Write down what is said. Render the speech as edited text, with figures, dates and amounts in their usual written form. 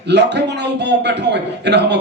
લાખો માણસ ઊભા બેઠા હોય એના.